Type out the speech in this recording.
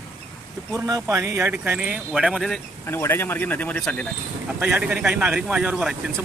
ते पूर्ण पाणी या ठिकाणी वड्यामध्ये आणि वड्याच्या मार्गे नदीमध्ये चाललेलं आहे. आता या ठिकाणी काही नागरिक माझ्याबरोबर आहेत, त्यांचं.